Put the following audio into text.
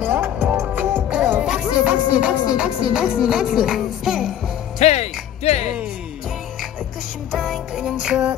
박수 박수 박수 박수 박수 박수. Hey. Hey, 네. 의구심 따윈 그냥.